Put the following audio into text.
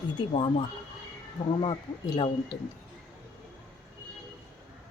ఇది వామాకు. వామాకు ఇలా ఉంటుంది.